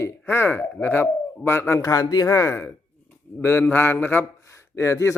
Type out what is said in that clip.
5นะครับวันอังคารที่ 5 เดินทางนะครับเนี่ยที่